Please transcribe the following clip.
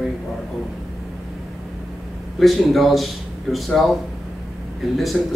Of our own. Please indulge yourself and listen to